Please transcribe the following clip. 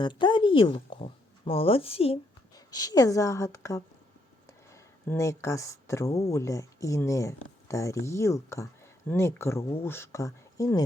Тарілку. Молодці. Ще загадка. Не каструля і не тарілка, не кружка і не